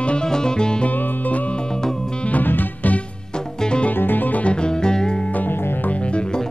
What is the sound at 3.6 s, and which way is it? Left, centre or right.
Music, left.